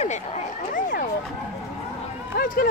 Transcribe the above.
Hello.